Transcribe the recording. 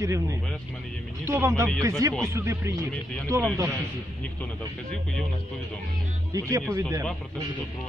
Керівник? ОВС, в мене є міністр, в мене Хто вам дав вказівку є закон. сюди приїхати? Розумієте, я не Хто вам дав приїжджаю, вказівку? Ніхто не дав вказівку, є у нас повідомлення. Яке По лінії 102 повідомлення? про те, що тут проводиться.